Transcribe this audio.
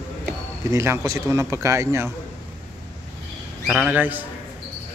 Pinilhan ko si Tuna ng pagkain niya, oh. Tara na guys.